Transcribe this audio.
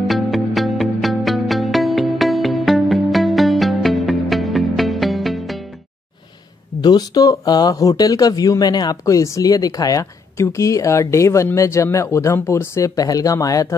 दोस्तों होटल का व्यू मैंने आपको इसलिए दिखाया क्योंकि डे 1 में जब मैं उधमपुर से पहलगाम आया था।